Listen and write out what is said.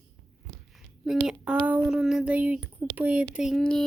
Мені ауру не дають купити. Ні.